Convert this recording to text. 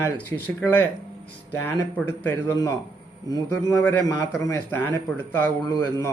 ശിശുക്കളെ സ്നാനപ്പെടുത്തരുതെന്നോ മുതിർന്നവരെ മാത്രമേ സ്നാനപ്പെടുത്താവുള്ളൂ എന്നോ.